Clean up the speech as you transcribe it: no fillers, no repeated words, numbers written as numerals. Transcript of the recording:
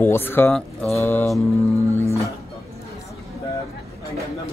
Босха.